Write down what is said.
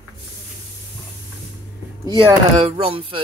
Yeah, Romford.